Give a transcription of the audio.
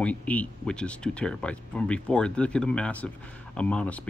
0.8, which is 2 terabytes. From before, look at the massive amount of space.